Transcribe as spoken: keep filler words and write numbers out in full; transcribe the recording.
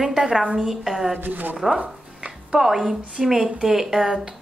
trenta grammi eh, di burro. Poi si mette eh,